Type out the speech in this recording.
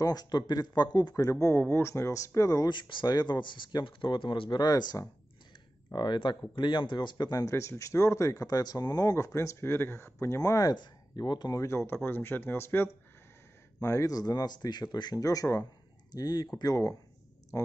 Том, что перед покупкой любого бэушного велосипеда лучше посоветоваться с кем-то, кто в этом разбирается. Итак, у клиента велосипед, наверное, третий или четвертый, катается он много, в принципе, в великах понимает. И вот он увидел такой замечательный велосипед на Авито за 12 тысяч, это очень дешево, и купил его. Он